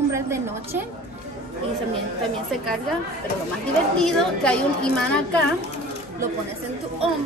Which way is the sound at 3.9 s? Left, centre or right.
Centre.